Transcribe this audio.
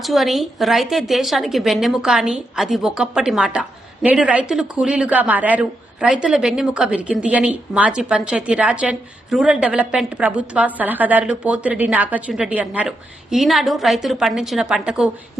అని, రైతే దేశానికి వెన్నెముక అని అది ఒకప్పటి మాట. నేడు రైతులు కూలీలుగా మారారు. రైతుల వెన్నెముక విరిగింది అని మాజీ పంచాయతీరాజ్ and rural development ప్రభుత్వ సలహాదారులు పోతిరెడ్డి నాగార్జున రెడ్డి అన్నారు. ఈనాడు రైతులు పండించిన పంటకు